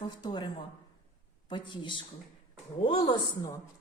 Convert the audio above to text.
Повторимо потішку. Голосно.